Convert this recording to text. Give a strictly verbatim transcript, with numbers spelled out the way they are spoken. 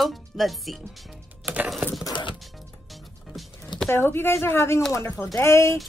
Let's see. So I hope you guys are having a wonderful day.